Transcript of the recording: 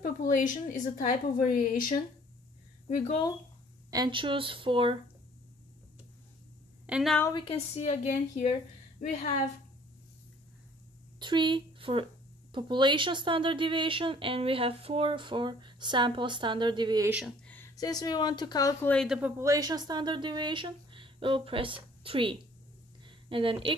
Population is a type of variation. We go and choose 4. And now we can see again here we have 3 for population standard deviation and we have 4 for sample standard deviation. Since we want to calculate the population standard deviation, we will press 3 and then